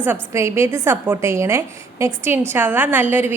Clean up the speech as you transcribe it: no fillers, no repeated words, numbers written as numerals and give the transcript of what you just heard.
Subscribe ചെയ്ത് support ചെയ്യണേ. Next ഇൻഷാല്ല നല്ലൊരു.